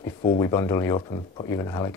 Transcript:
before we bundle you up and put you in a helicopter.